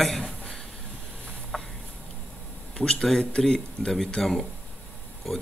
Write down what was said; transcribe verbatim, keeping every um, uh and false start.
Pušta E tri da bi tamo.